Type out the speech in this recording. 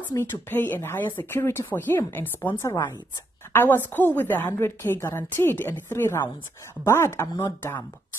Me to pay and hire security for him and sponsor rides. I was cool with the 100K guaranteed and 3 rounds, but I'm not dumb.